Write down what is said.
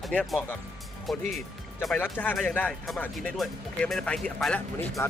อันเนี้ยเหมาะกับคนที่จะไปรับจ้างก็ยังได้ทำมาหากินได้ด้วย โอเคไม่ได้ไปที่ไปแล้ววันนี้ลา